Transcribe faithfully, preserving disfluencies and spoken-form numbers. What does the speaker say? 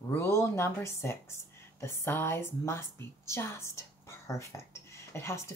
Rule number six, the size must be just perfect. It has to